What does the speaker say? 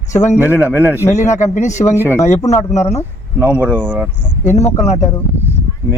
శివంగి. మెలినా. మెలీనా company శివంగి. ఎప్పుడు నాటుకున్నారన్న? November. ఎన్ని మొక్కలు నాటారు?